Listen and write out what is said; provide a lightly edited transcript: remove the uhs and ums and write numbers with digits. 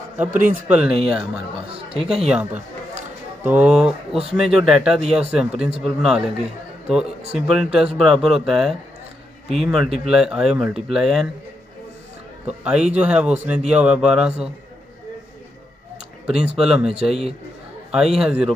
अब प्रिंसिपल नहीं है हमारे पास, ठीक है, यहाँ पर तो उसमें जो डाटा दिया उससे हम प्रिंसिपल बना लेंगे। तो सिंपल इंटरेस्ट बराबर होता है P multiply I multiply N। तो आई जो है वो उसने दिया हुआ है 1200, प्रिंसिपल हमें चाहिए, आई है 0।